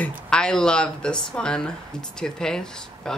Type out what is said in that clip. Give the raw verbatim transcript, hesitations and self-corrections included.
I love this one. It's toothpaste.